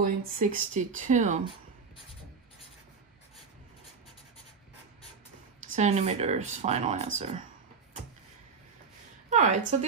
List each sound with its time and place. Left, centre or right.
0.0 s speech: right
5.6 s speech: centre
9.3 s a woman's voice: centre